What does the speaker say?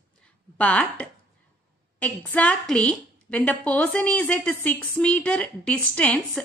But exactly when the person is at 6 meter distance